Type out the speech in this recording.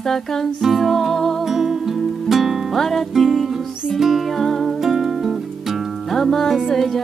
Esta canción para ti, Lucía, la más bella.